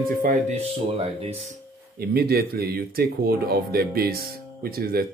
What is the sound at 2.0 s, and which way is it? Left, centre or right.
Speech, right.